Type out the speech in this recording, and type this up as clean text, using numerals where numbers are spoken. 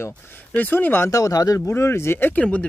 그래서 순이 많다고 다들 물을 이제 아끼는 분들이.